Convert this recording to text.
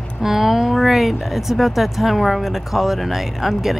Alright, it's about that time where I'm going to call it a night. I'm getting